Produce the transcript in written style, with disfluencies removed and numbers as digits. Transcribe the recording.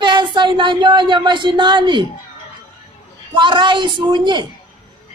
Pesa inanyonya mashinani kwa Rais Unye.